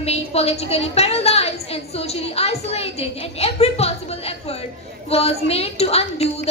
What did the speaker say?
Remained politically paralyzed and socially isolated, and every possible effort was made to undo the